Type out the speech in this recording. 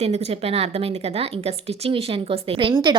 ఎందుకు చెప్పానో అర్థమైంది కదా. ఇంకా స్టిచ్చింగ్ విషయానికి వస్తే ఫ్రంట్.